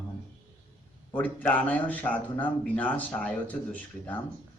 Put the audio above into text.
পরিত্রাণায় সাধুনাম বিনাশায় চ দুষ্কৃতাম।